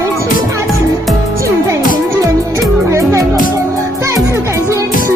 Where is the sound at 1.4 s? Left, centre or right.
Right.